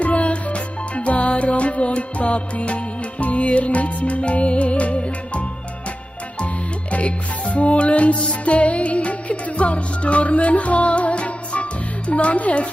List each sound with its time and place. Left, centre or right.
0.0 s music: left